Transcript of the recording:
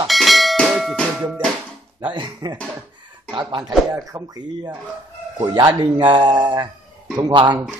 Tôi chỉ sử dụng đấy. Đấy. Các bạn thấy không khí của gia đình Thông Hoàng.